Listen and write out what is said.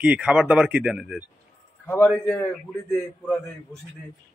কি খাবার দাবার কি দেন এদের? খাবার এই যে গুড়ি দেই, কুড়া দেই, ভুসি দেই।